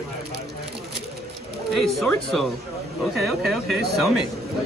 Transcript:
Hey, Swordsoul. Okay, Summit.